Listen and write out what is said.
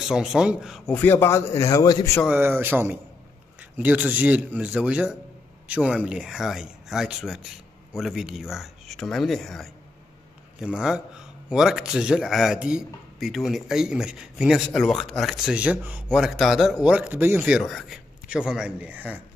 سامسونج وفيها بعض الهواتف شاومي. ندير تسجيل مزدوجة، شوفوا معي مليح، هاي تصويرتي ولا فيديو، هاي شفتوا معي مليح، هاي كيما هاي، وراك تسجل عادي بدون اي مشاكل. في نفس الوقت راك تسجل وراك تهدر وراك تبين في روحك. شوفها معي مليح، ها.